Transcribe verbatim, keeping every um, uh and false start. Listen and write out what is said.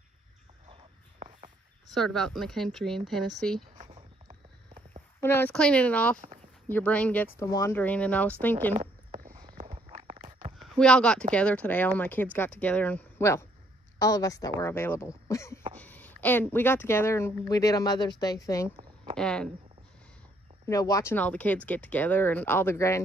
Sort of out in the country in Tennessee. When I was cleaning it off, your brain gets to wandering, and I was thinking, we all got together today. All my kids got together, and well, all of us that were available. And we got together and we did a Mother's Day thing, and you know, watching all the kids get together and all the grand.